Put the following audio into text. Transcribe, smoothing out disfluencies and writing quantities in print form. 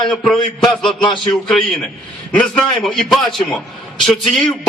Правий безлад нашої України. Ми знаємо і бачимо, що цією